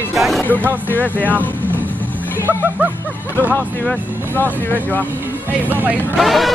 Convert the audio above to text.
Guys, look how serious they are. Look how serious you are. Hey, block my.